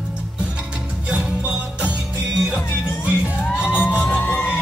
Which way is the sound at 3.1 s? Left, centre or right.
Centre.